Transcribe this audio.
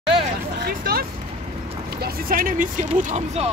Was ist das? Das ist eine Missgeburt, Hamza.